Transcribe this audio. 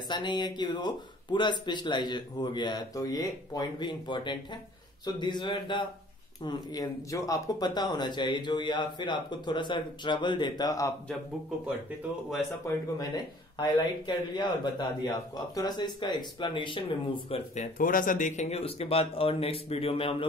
ऐसा नहीं है कि वो पूरा स्पेशलाइज हो गया है, तो ये पॉइंट भी इंपॉर्टेंट है। सो this were the जो आपको पता होना चाहिए, जो या फिर आपको थोड़ा सा ट्रबल देता आप जब बुक को पढ़ते, तो वैसा पॉइंट को मैंने हाईलाइट कर लिया और बता दिया आपको। अब थोड़ा सा इसका एक्सप्लेनेशन में मूव करते हैं, थोड़ा सा देखेंगे, उसके बाद और नेक्स्ट वीडियो में हम लोग।